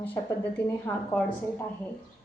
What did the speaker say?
अशा पद्धतीने हा कॉर्ड सेट आहे.